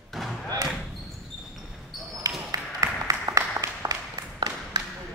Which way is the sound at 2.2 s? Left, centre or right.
Right.